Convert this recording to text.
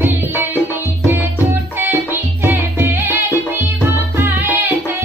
भीलनी के जूठे मीठे बेर भी वो खाए थे।